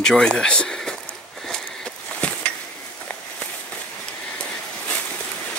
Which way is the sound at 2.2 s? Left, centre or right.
Left.